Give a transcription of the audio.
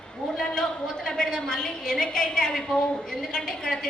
ఊర్లలో కోతుల బెడద మళ్ళీ వెనక్కి అయితే అవి పోవు. ఎందుకంటే ఇక్కడ.